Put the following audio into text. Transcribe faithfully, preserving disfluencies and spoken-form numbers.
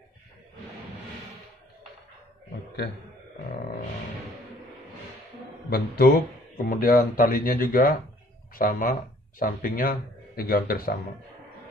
Oke, uh, bentuk, kemudian talinya juga sama, sampingnya juga hampir sama.